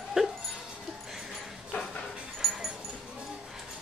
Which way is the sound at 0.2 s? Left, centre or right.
Centre.